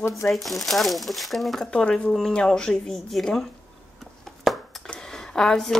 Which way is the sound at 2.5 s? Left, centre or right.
Centre.